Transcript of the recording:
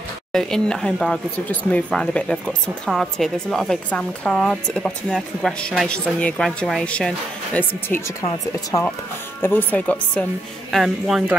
So in Home Bargains, we've just moved around a bit. They've got some cards here. There's a lot of exam cards at the bottom there. Congratulations on your graduation. There's some teacher cards at the top. They've also got some wine